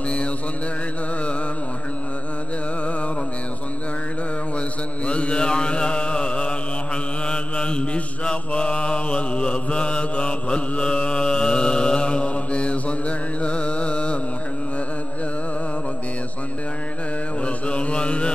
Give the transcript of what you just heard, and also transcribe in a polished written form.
صل على محمد يا ربي صل على وسلم. صل على محمد من بالسخاء والوفاء تخلى. يا ربي صل على محمد يا ربي صل على وسلم.